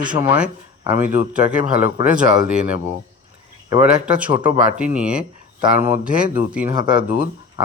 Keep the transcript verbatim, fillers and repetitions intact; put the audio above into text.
সময় আমি দুধটাকে ভালো করে জাল দিয়ে নেব। এবার একটা ছোট বাটি নিয়ে তার মধ্যে দু তিন হাতা দুধ।